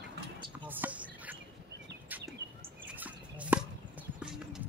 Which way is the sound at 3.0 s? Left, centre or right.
Centre.